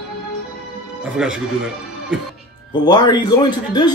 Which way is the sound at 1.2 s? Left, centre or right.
Centre.